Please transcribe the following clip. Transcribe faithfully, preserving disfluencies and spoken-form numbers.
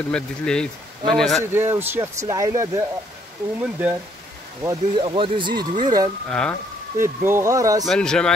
ما ديت الهيت. ماني سيدي والشيخ العينات ومن دار غادي غادي زيد ويران. آه. يبو غراس. مال الجامعة.